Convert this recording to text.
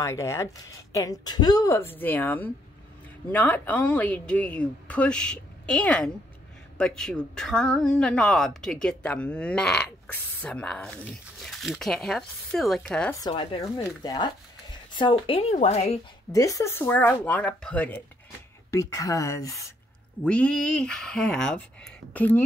Might add. And two of them, not only do you push in, but you turn the knob to get the maximum. You can't have silica, so I better move that. So anyway, this is where I want to put it because we have, can you